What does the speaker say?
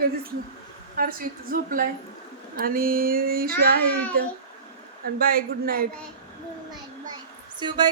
दिसलं. हर्षू इथं झोपलाय आणि ईशू आहे इथं. आणि bye, good night. Good night, bye. Shiv, bye.